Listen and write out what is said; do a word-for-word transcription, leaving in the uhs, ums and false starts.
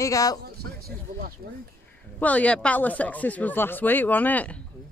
Here you go. Well, yeah, Battle of Sexes was last week, wasn't it?